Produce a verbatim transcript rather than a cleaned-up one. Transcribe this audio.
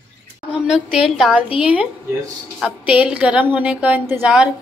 अब हम लोग तेल डाल दिए हैं। यस। अब तेल गरम होने का इंतज़ार।